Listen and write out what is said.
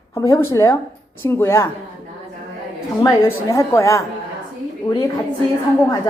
한번 해보실래요? 친구야, 정말 열심히 할 거야. 우리 같이 성공하자.